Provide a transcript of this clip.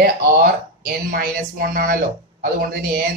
R n minus 1 ആണല്ലോ. അതുകൊണ്ട് തന്നെ എ.